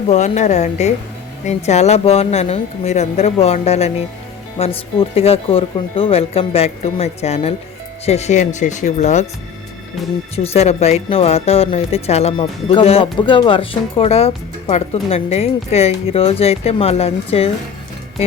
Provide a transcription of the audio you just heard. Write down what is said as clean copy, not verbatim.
బాగున్నారా అండి? నేను చాలా బాగున్నాను. మీరందరూ బాగుండాలని మనస్ఫూర్తిగా కోరుకుంటూ welcome back to my channel Shashi and Shashi vlogs. చూసారా, బయట వాతావరణం అయితే చాలా మబ్బుగా మబ్బుగా వర్షం కూడా పడుతుందండి. ఇంకా ఈరోజు అయితే మా లంచ్.